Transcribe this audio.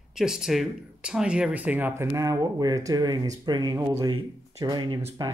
Just to tidy everything up, and now what we're doing is bringing all the geraniums back.